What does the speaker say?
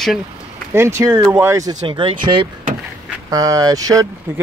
Interior wise, it's in great shape. It should, because